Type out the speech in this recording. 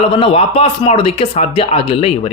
ಸಾಲವನ್ನು ವಾಪಸ್ ಮಾಡೋದಕ್ಕೆ ಸಾಧ್ಯ ಆಗಲಿಲ್ಲ ಇವರಿಗೆ.